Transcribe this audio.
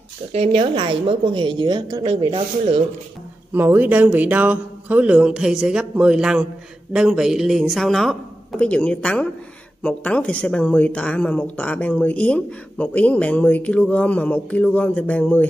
Các em nhớ lại mối quan hệ giữa các đơn vị đo khối lượng. Mỗi đơn vị đo khối lượng thì sẽ gấp 10 lần đơn vị liền sau nó. Ví dụ như tấn, 1 tấn thì sẽ bằng 10 tạ, mà 1 tạ bằng 10 yến, 1 yến bằng 10 kg, mà 1 kg thì bằng 10.